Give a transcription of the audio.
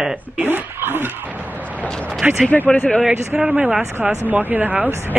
I take back what I said earlier. I just got out of my last class. I'm walking to the house.